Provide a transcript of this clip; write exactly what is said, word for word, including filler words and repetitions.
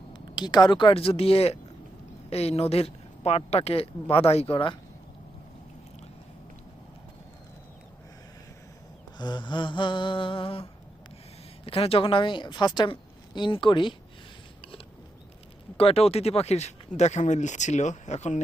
কি কারুকার্য দিয়ে এই নদীর পাড়টাকে বাধাই করা। এখানে যখন আমি first time in করি, কয়টা অতিথি পাখির দেখা মিলছিল, এখন।